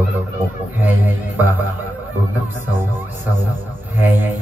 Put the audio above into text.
1 2 3 4 5 6 6 2.